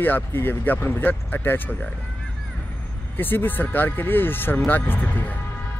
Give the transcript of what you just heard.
आपकी ये विज्ञापन बजट अटैच हो जाएगा। किसी भी सरकार के लिए ये शर्मनाक स्थिति है।